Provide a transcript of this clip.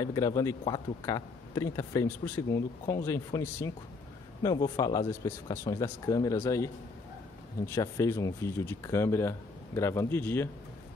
Gravando em 4K 30 frames por segundo com o Zenfone 5. Não vou falar as especificações das câmeras aí. A gente já fez um vídeo de câmera gravando de dia.